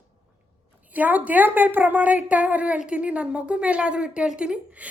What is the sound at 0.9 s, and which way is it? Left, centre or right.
A woman's voice, right.